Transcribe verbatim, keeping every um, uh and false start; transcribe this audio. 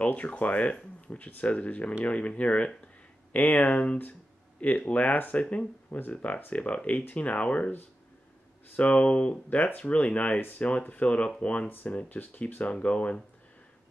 Ultra quiet, which it says it is. I mean, you don't even hear it. And it lasts, I think, what does it box say, about eighteen hours. So that's really nice. You don't have to fill it up once and it just keeps on going.